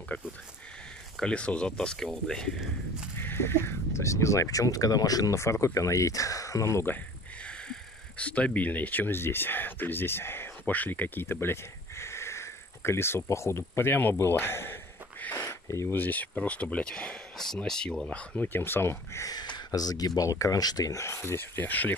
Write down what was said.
Как тут колесо затаскивал, блядь. То есть, не знаю, почему-то, когда машина на фаркопе, она едет намного стабильнее, чем здесь. То есть здесь пошли какие-то, блядь, колесо, походу, прямо было. И его здесь просто, блядь, сносило нах. Ну, тем самым загибало кронштейн. Здесь у тебя шлейф.